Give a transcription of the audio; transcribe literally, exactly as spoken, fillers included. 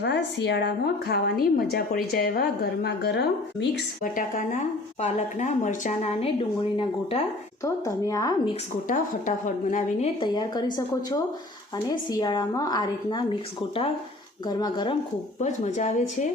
શિયાળામાં ખાવાની મજા પડી જાય એવા ગરમા ગરમ મિક્સ બટાકાના, પાલકના, મરચાના અને ડુંગળીના ગોટા. તો તમે આ મિક્સ ગોટા ફટાફટ બનાવીને તૈયાર કરી શકો છો અને શિયાળામાં આ રીતના મિક્સ ગોટા ગરમા ગરમ ખૂબ જ મજા આવે છે.